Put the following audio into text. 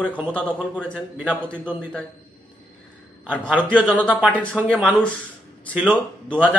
ক্ষমতা দখল করেছেন বিনা প্রতিদ্বন্দ্বিতায়। আর ভারতীয় জনতা পার্টির সঙ্গে মানুষ ছিল। 2000।